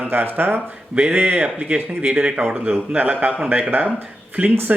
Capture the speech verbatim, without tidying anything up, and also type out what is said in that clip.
కాస్త వేరే అప్లికేషన్కి రీడైరెక్ట్ అవ్వడం జరుగుతుంది. అలా కాకుండా ఇక్కడ ఫ్లింక్స్.